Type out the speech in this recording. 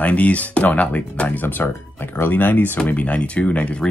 90s. No, not late 90s, I'm sorry. Like early 90s, so maybe 92, 93.